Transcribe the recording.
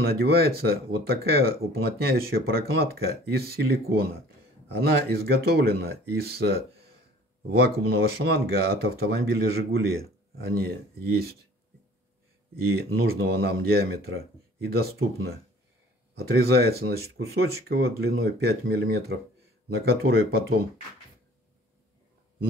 Надевается вот такая уплотняющая прокладка из силикона. Она изготовлена из вакуумного шланга от автомобиля «Жигули». Они есть и нужного нам диаметра, и доступны. Отрезается, значит, кусочек его длиной 5 мм, на который потом